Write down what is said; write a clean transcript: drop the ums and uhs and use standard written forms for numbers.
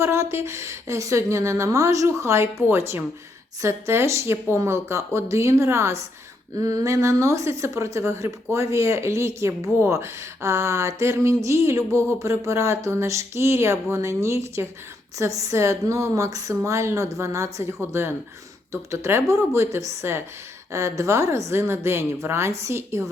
Препарати, сьогодні не намажу, хай потім. Це теж є помилка. Один раз не наноситься противогрибкові ліки, бо термін дії любого препарату на шкірі або на нігтях — це все одно максимально 12 годин. Тобто треба робити все два рази на день, вранці і